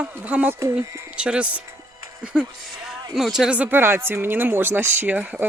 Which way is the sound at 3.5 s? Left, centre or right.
Centre.